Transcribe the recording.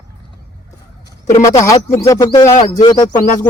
तर मग आता हा तुमचा फक्त जे आता 50.